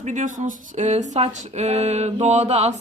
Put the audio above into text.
Biliyorsunuz saç doğada.